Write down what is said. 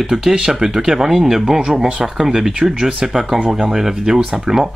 Toqué, chapeau toqué avant ligne, bonjour, bonsoir comme d'habitude, je sais pas quand vous regarderez la vidéo simplement.